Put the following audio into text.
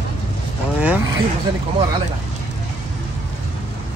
Muy bien. Ay, no sé ni cómo agarrarla.